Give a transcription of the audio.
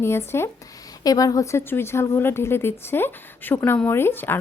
নিয়েছে। এবার হচ্ছে চুই ঝালগুলো ঢেলে দিচ্ছে, শুকনা মরিচ আর।